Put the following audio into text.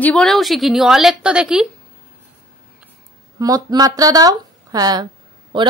জীবনেও শিখিনি। অলেখ তো দেখি, মাত্রা দাও। হ্যাঁ।